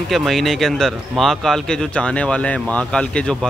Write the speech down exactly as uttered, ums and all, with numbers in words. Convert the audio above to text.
के महीने के अंदर महाकाल के जो चाहने वाले हैं, महाकाल के जो भक्त।